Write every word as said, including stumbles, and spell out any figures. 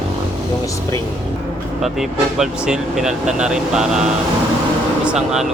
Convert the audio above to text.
Yung spring. Pati po valve seal, pinalitan na rin para isang ano.